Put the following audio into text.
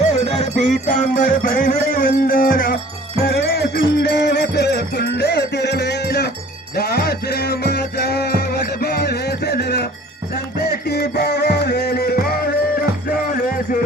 उदर पीतांबर परिवरे वंदना, सर्व सुंदर वक्र तुंड तिरनयना, दास रामाचा वटपावे सदना, संकटी पावावे निर्वावे रक्षावे.